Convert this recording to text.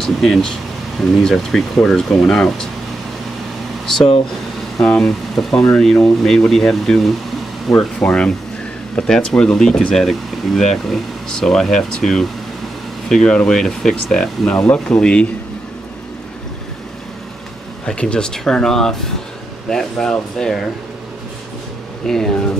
An inch, and these are 3/4 going out. So the plumber, you know, made what he had to do work for him, but that's where the leak is at exactly. So I have to figure out a way to fix that. Now luckily I can just turn off that valve there and